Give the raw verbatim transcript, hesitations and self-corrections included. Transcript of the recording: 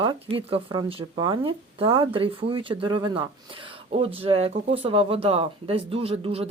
Квітка франжипані та дрейфуюча деревина. Отже, кокосова вода десь дуже-дуже.